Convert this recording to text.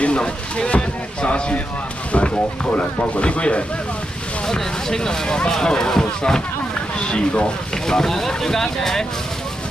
两、三四、来五，好来包括你几个？好，好，三、四、五，来。